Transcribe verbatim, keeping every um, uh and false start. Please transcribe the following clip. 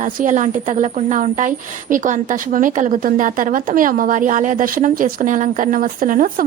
అసూయ లాంటి తగలకుండా ఉంటాయి. మీకు అంతా శుభమే కలుగుతుంది. ఆ తర్వాత మీరు అమ్మవారి ఆలయ దర్శనం చేసుకునే అలంకరణ వస్తువులను.